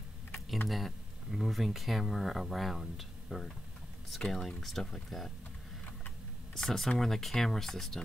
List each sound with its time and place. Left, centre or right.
0.7 s speech: centre
6.5 s speech: centre